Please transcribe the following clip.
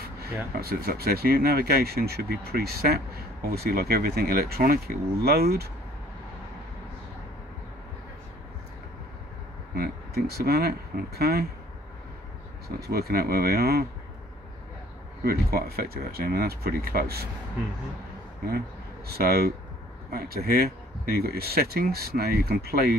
Yeah. Perhaps it's upsetting you. Navigation should be preset. Obviously, like everything electronic, it will load. When it thinks about it, okay. So it's working out where we are. Really quite effective, actually. I mean, that's pretty close. Yeah. So back to here. Then you've got your settings. Now you can play.